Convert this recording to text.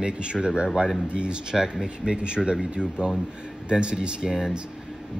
Making sure that our vitamin D is checked, making sure that we do bone density scans.